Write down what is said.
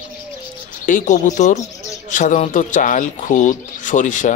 এই কবুতর সাধারণত চাল, খুদ, সরিষা।